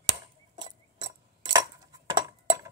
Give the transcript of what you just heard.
(no speech)